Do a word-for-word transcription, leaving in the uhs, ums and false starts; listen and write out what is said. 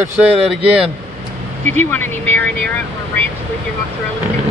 Say that again. Did you want any marinara or ranch with your mozzarella sticks?